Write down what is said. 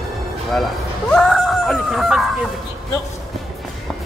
Vai lá. Olha, tem um faz peso aqui. Não.